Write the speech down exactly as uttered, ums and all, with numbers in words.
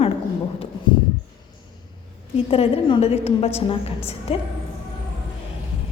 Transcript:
ಮಾಡ್ಕೊಬಹುದು. ಈ ಥರ ಇದ್ದರೆ ನೋಡೋದಕ್ಕೆ ತುಂಬ ಚೆನ್ನಾಗಿ ಕಾಣಿಸುತ್ತೆ.